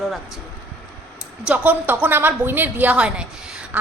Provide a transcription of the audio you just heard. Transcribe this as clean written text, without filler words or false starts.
লাগছিল। যখন তখন আমার বোনের বিয়ে হয় নাই।